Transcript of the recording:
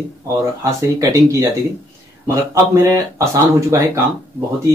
और हाथ से ही कटिंग की जाती थी, मगर अब मेरे आसान हो चुका है काम, बहुत ही।